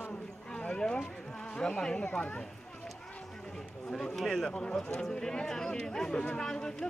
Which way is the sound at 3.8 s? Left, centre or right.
Centre.